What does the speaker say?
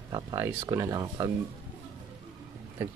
Papaayos ko na lang pag.